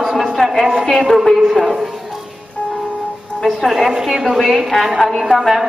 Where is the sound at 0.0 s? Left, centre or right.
Centre.